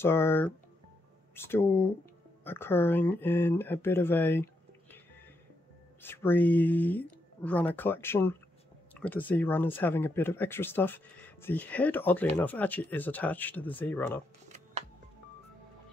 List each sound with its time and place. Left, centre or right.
0.0 s speech: centre
6.0 s speech: centre
14.5 s music: centre